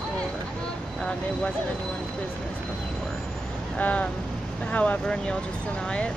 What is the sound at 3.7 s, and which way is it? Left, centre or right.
Speech, centre.